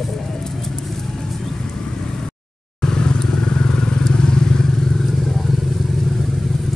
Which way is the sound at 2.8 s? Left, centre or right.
Left.